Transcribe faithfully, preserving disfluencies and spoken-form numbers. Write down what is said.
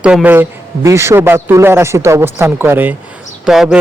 সপ্তমে বৃষ বা তুলা রাশিতে অবস্থান করে, তবে।